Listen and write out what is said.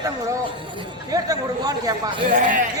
தீர்த்தம் கொடுங்கோன்னு கேட்பான்.